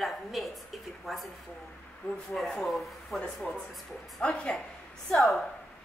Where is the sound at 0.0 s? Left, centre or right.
Centre.